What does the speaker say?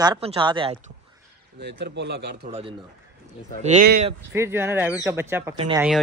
घर पहुंचा दे आज तू। इधर पोला कर थोड़ा जिन्ना। ये फिर जो है ना रैबिट का बच्चा पकड़ने आई है।